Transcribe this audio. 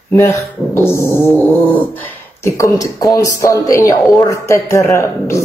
Mug. Die komt constant in je oor tetteren.